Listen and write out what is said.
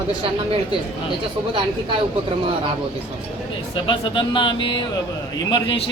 सदस्यांना मिळते, त्याच्यासोबत आणखी काय उपक्रम राबवते संस्था? नाही, सभासदांना आम्ही इमर्जन्सी.